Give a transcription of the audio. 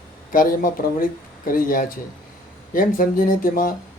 કાર્યમાં પ્રવૃત્ત કરી ગયા છે એમ સમજીને તેમાં.